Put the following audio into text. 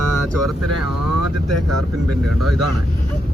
ചുരത്തിലെ ആദ്യത്തെ ഹാർപ്പിൻ ബെൻഡ് കണ്ടോ, ഇതാണ്.